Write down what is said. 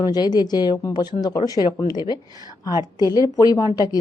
অনুযায়ী দিয়ে যেরকম পছন্দ করো সেরকম দেবে। আর তেলের পরিমাণটা।